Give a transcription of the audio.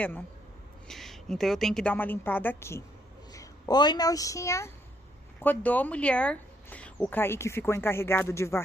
Então, eu tenho que dar uma limpada aqui. Oi, Melchinha. Acordou, mulher. O Kaique ficou encarregado de